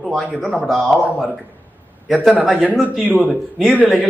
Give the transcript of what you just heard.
வாங்கியிருக்கோம். நம்மகிட்ட ஆவணமா இருக்குது. எத்தனைன்னா 820 நீர்நிலைகள்.